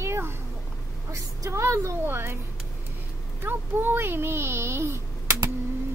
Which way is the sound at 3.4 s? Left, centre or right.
Right.